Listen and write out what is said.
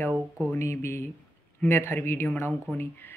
आओ कोनी भी, मैं थारी वीडियो बनाऊँ कोनी।